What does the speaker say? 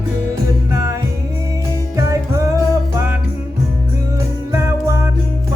คืนไหน ใจเพ้อฝัน คืนและวัน